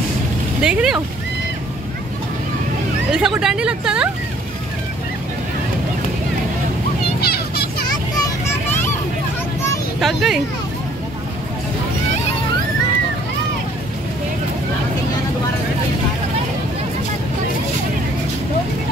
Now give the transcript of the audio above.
देख रही हो, ऐसा को डर नहीं लगता ना? थक गई।